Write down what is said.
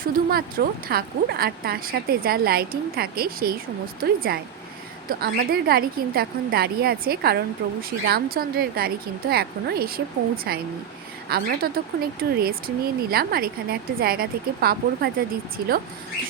শুধুমাত্র ঠাকুর আর তার সাথে যা লাইটিং থাকে সেই সমস্তই যায়। তো আমাদের গাড়ি কিন্তু এখন দাঁড়িয়ে আছে, কারণ প্রভু শ্রী রামচন্দ্রের গাড়ি কিন্তু এখনও এসে পৌঁছায়নি। আমরা ততক্ষণ একটু রেস্ট নিয়ে নিলাম। আর এখানে একটা জায়গা থেকে পাঁপড় ভাজা দিচ্ছিল। তো।